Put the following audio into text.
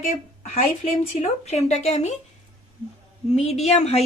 High flame ছিল, ফ্লেমটাকে আমি মিডিয়াম হাই।